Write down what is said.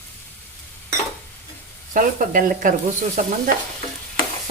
ಸ್ವಲ್ಪ ಬೆಲ್ಲ ಕರಗಿಸೋ ಸಂಬಂಧ.